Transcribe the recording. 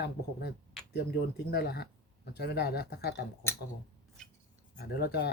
ต่ำกว่า6เนี่ยเตรียมโยนทิ้งได้แล้วฮะ มันใช้ไม่ได้แล้ว ถ้าค่าต่ำกว่า6ครับผม เดี๋ยวเราจะ